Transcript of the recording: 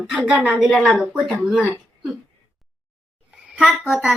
থাকা না দিলে না কইতাম না। থাক কথা।